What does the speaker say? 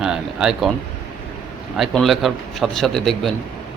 হ্যাঁ, আইকন লেখার সাথে সাথে দেখবেন।